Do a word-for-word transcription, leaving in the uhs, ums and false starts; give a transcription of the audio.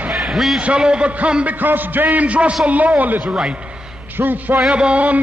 We shall overcome because James Russell Lowell is right. Truth forever on.